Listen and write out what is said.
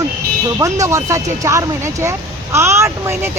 सबंद वर्साचे 4 म्हयन्याचे 8 म्हयने.